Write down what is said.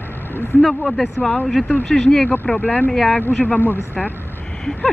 Znowu odesłał, że to przecież nie jego problem, jak używam Movistar.